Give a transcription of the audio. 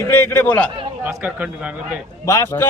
इकडे इकडे बोला. भास्कर खंड गांगुर्डे. भास्कर.